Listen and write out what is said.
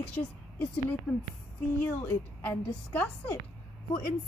Textures is to let them feel it and discuss it. For instance,